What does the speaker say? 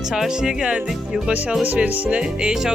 Çarşıya geldik yılbaşı alışverişine. Age.